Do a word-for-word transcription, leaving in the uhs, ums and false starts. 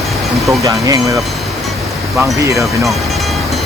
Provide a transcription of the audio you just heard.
ฝนตกอย่างแห้งเลยครับ บางพี่แล้วพี่น้อง